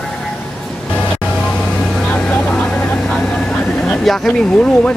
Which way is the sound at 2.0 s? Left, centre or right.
Centre.